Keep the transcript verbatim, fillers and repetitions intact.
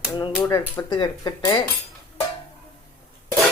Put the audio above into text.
ഒന്നും കൂടെ അടുപ്പത്ത് കിടക്കട്ടെ.